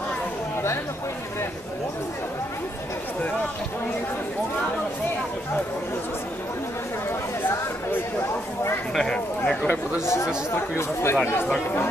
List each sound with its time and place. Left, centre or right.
7.4 s a sound: left
8.9 s speech: centre
9.5 s a man's voice: centre
10.0 s speech: left